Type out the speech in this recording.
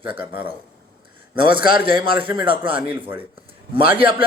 करणार आहोत. नमस्कार, जय महाराष्ट्र. मी डॉक्टर अनिल फळे. माझी आपल्या